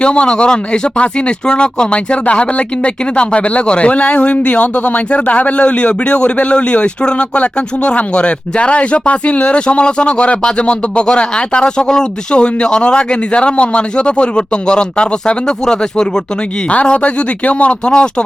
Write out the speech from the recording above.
কেউ মনে গরন এইসব ফাঁসিন স্টুডেন্ট অক্কল মাইনষরে দেহাইবাল্লাই কিংবা এক্কিনি দাম ফাইবাল্লাই গরে, তইলে আঁই হইয়ুম দি অন্তত মাইনষরে দেহাইবাল্লাই অইলেও, ভিডিও গরিবাল্লাই অইলেও স্টুডেন্ট অক্কল এক্কান সুন্দর হাম গরের। যারা এইসব ফাঁসিন লইয়েরে সমালোচনা গরে, বাজে মন্তব্য গরে, আঁই তারা সকলর উদ্দেশ্য হইয়ুম দি অনরা আগে নিজরার মন মানসিকতা পরিবর্তন গরন, তারপর চাইবেন দে পুরা দেশ পরিবর্তন অই গিয়ে। আঁর হতায় যদি কেউ মনত হনো হষ্ট।